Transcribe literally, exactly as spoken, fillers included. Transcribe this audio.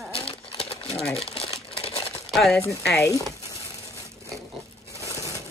Right. Oh, there's an A.